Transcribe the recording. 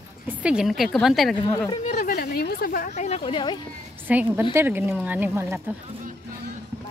Sige, kay kabantay lagi mo ro. Primera ba na nimo sa ba kay nako di oy. Say, bantay lagi ni mga animal na to.